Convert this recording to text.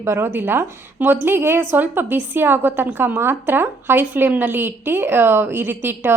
ಬರೋದಿಲ್ಲ. ಮೊದಲಿಗೆ ಸ್ವಲ್ಪ ಬಿಸಿ ಆಗೋ ತನಕ ಮಾತ್ರ ಹೈ ಫ್ಲೇಮ್ನಲ್ಲಿ ಇಟ್ಟು ಈ ರೀತಿ.